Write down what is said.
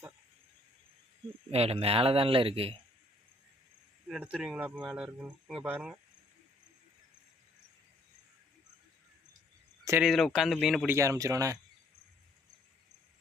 வேலை மேலே தான்ல இருக்குது. எடுத்துருவீங்களா அப்போ மேலே இருக்குன்னு? இங்கே பாருங்கள். சரி, இதில் உட்காந்து மீன் பிடிக்க ஆரம்பிச்சிருவோண்ணே.